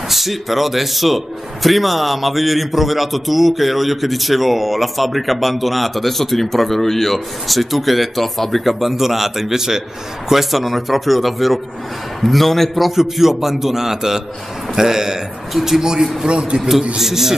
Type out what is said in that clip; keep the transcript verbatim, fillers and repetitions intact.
Sì, però adesso, prima mi avevi rimproverato tu che ero io che dicevo la fabbrica abbandonata, adesso ti rimprovero io. Sei tu che hai detto la fabbrica abbandonata, invece questa non è proprio davvero, non è proprio più abbandonata. Eh. Tutti i muri pronti per disegnare. Tu, Sì, sì.